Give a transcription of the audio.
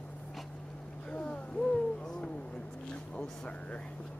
Oh, it's closer.